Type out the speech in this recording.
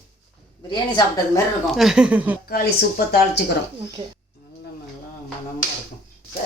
பிரியாணி சாப்பிட்டது மாதிரி இருக்கும். தக்காளி சூப்பை தாளிச்சுக்கிறோம். ஓகே. நல்லா நல்லா மணமாக இருக்கும்.